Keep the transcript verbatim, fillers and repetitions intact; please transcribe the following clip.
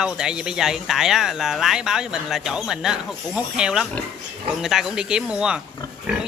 Tại vì bây giờ hiện tại á, là lái báo cho mình là chỗ mình á cũng hút heo lắm, còn người ta cũng đi kiếm mua.